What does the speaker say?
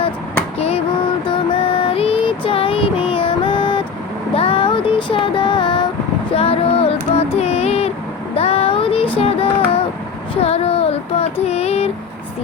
কেবল তোমারই চাই নিয়ামত। দাও দিশা দাও সরল পথের, দাও দিশা দাও সরল পথের।